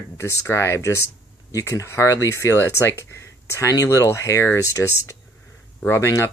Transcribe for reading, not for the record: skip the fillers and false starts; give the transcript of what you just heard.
Describe, just, you can hardly feel it. It's like tiny little hairs just rubbing up.